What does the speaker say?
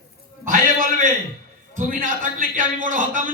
ভাইয়ে বলবে, তুমি না থাকলে কি আমি বড় হতাম?